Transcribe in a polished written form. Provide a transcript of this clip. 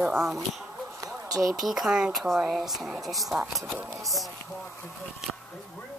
JP Carnotaurus, and I just thought to do this.